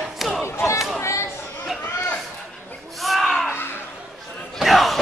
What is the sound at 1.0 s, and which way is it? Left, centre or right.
Chatter, left.